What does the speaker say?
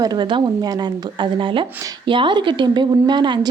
வருவது தான் உண்மையான அன்பு. அதனால யாருக்கிட்டையும் போய் உண்மையான 5